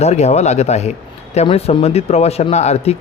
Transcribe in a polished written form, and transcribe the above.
आधार घ्यावा लागत आहे. त्यामुळे संबंधित प्रवाशांना आर्थिक.